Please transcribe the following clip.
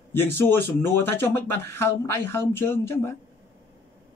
យើងសួរសំណួរថាចុះមិនបានហើមដៃហើមជើងអញ្ចឹងបាទ?